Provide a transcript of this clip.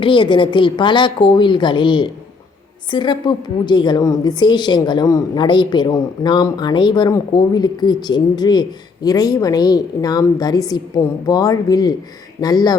இன்றைய தினத்தில் பல கோவில்களில் சிறப்பு பூஜைகளும் விசேஷங்களும் நடைபெறும். நாம் அனைவரும் கோவிலுக்கு சென்று இறைவனை நாம் தரிசிப்போம். வாழ்வில் நல்ல.